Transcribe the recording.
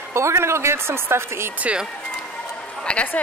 But we're gonna go get some stuff to eat too. Like I said,